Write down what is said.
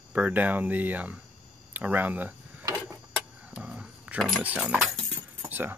Burred down the around the drum that's down there. So.